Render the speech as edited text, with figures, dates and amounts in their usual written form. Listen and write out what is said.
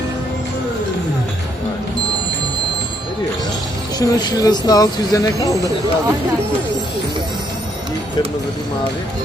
Ne diyor ya? Şunun şurasında 600'e ne kaldı? Bir kırmızı bir mavi.